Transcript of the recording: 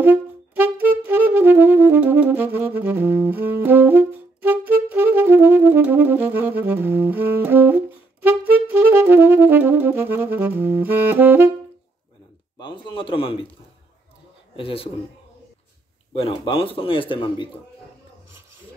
Bueno, vamos con otro mambito. Ese es uno. Bueno, vamos con este mambito.